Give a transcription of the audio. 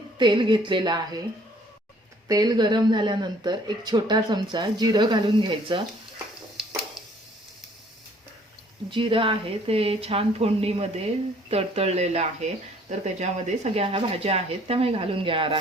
तेल घेतलेलं आहे. तेल गरम झाल्यानंतर एक छोटा चमचा जिरं घालून घ्यायचं. जिरं आहे ते छान फोडणीमध्ये तडतडलेलं आहे, तर त्याच्यामध्ये सगळ्या ह्या भाज्या आहेत त्या मी घालून घेणार आहे.